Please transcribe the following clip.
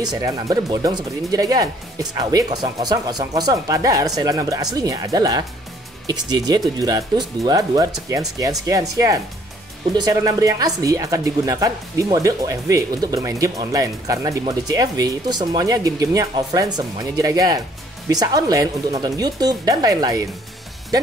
Serial number bodong seperti ini juragan, XAW 0000, padahal serial number aslinya adalah XJJ 722 sekian sekian sekian sekian. Untuk serial number yang asli akan digunakan di mode OFW untuk bermain game online, karena di mode CFW itu semuanya game-gamenya offline semuanya juragan. Bisa online untuk nonton YouTube dan lain-lain. Dan